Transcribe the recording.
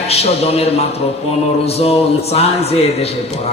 100 জনের মাত্র 15 জন চায় যে দেশে পড়া।